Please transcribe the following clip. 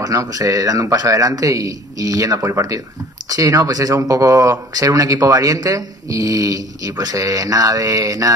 ¿No? Pues dando un paso adelante y yendo por el partido. Sí, no, pues eso, un poco ser un equipo valiente y pues nada de